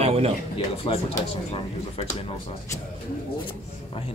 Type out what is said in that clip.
Now we know. Yeah, the flag protects him from his effects being nullified. My hand.